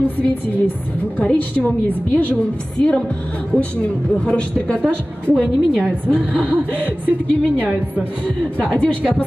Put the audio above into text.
Цвете, есть в коричневом, есть в бежевом, в сером. Очень хороший трикотаж. Ой, они меняются. Все-таки меняются. Да, а девочки, а